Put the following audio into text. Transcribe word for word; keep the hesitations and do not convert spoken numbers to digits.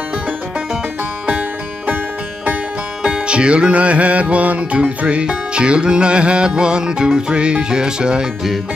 Children, I had one, two, three. Children, I had one, two, three. Yes, I did.